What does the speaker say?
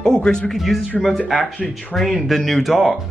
Oh, Grace, we could use this remote to actually train the new dog.